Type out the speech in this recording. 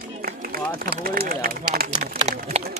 थपकड़ी।